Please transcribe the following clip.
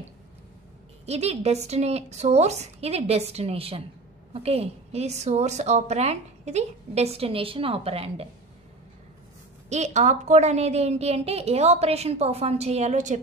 ఇది సోర్స్, ఇది destination. Okay, ఇది సోర్స్ ఆపరాండ్, ఇది డెస్టినేషన్ ఆపరాండ్. ఈ ఆప్ కోడ్ అనేది ఏంటి అంటే ఏ ఆపరేషన్ పర్ఫామ్ చేయాలో.